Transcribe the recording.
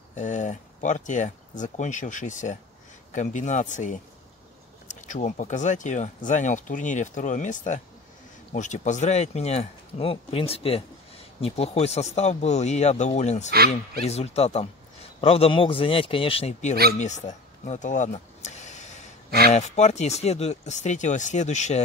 Партия, закончившаяся комбинацией. Хочу вам показать ее. Занял в турнире второе место. Можете поздравить меня. Ну, в принципе, неплохой состав был, и я доволен своим результатом. Правда, мог занять, конечно, и первое место. Но это ладно. В партии встретилась следующая.